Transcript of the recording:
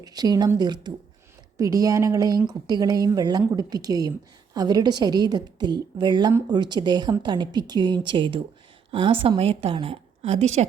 ക്ഷീണം തീർത്തു. പിടിയാനകളെയും കുട്ടികളെയും വെള്ളം കുടിപ്പിക്കുകയും അവരുടെ ശരീരത്തിൽ വെള്ളം ഒഴിച്ച് ദേഹം തണുപ്പിക്കുകയും ചെയ്തു. ആ സമയത്താണ് അതിശക്തമായ.